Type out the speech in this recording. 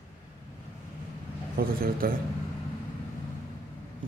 बहुत अच्छा लगता है।